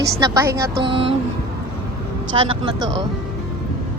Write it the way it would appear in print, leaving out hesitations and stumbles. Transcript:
Napahinga tong tiyanak na to, oh.